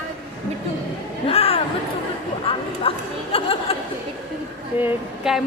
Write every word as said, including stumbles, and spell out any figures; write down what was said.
मिठू. हा, मिठू मिठू आम्ही. ते काय?